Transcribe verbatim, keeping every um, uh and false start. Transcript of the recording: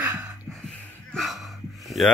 Yeah.